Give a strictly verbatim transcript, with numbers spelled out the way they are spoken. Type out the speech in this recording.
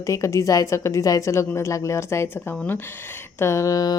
ते कधी जायचं कधी जायचं, लग्न लागल्यावर जायचं का म्हणून. तर.